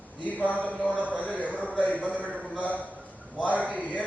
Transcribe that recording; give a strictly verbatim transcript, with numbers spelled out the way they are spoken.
ఈ ప్రాంతంలో ఉన్న ప్రజలు ఎవరు కూడా ఇబ్బంది పెట్టకుండా వారికి ఏ.